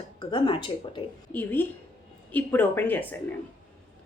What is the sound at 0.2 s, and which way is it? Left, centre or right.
Speech, left.